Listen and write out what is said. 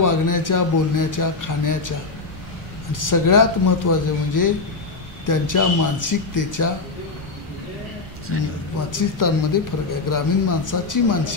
वागण्याच्या, बोलण्याच्या, खाण्याच्या आणि सगळ्यात महत्त्वाचं म्हणजे त्यांच्या मानसिकतेच्या, मानसिकतांमध्ये फरक आहे. ग्रामीण माणसाची मानसिक.